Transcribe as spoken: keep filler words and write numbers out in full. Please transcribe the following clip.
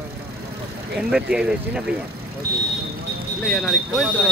எண்பத்தி ஏழு சின்ன பையன். இல்லையா, நாளைக்கு கோயில்.